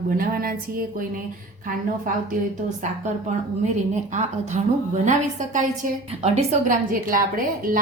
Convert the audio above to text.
બનાવવાના છીએ. કોઈને ખાંડ ન ફાવતી હોય તો સાકર પણ ઉમેરીને આ અથાણું બનાવી શકાય છે. 250 ગ્રામ જેટલા આપણે.